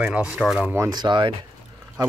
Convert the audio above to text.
And I'll start on one side. I